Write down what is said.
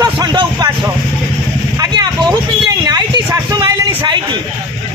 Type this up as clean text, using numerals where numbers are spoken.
ଷଣ୍ଢ ଉପାସ। ଆଜ୍ଞା, ବୋହୁ ପିନ୍ଧିଲେଣି ନାଇଟି, ଶାଶୁ ମାଇଲେଣି ସାଇଟି।